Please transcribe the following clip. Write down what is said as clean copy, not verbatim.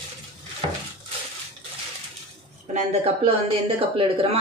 இப்போ நான் இந்த கப்பில் வந்து எந்த கப்பில் எடுக்கிறோமோ.